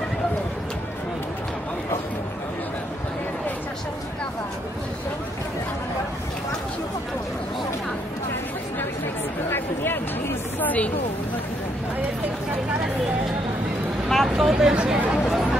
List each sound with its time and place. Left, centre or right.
10.6 s a sound: left
14.0 s vehicle: centre
14.3 s chatter: centre